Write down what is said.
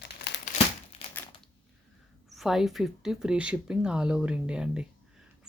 550 free shipping all over India అండి.